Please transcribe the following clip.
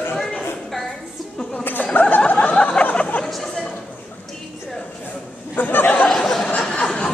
Word is Bernstein, which is a deep throat joke.